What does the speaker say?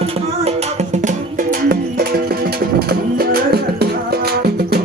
మా ప్రభుత్వం. అమ్మలగన్నా.